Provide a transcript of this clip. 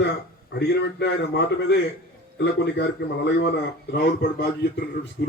అడిగిన వెంటనే ఆయన మాట మీదే ఇలా కొన్ని కార్యక్రమాలు, అలాగే మన రావులపాడు బాజీ చెప్తున్నటువంటి స్కూల్.